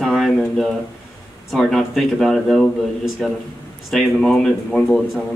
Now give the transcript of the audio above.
Time, and it's hard not to think about it though, but you just got to stay in the moment and one bull at a time.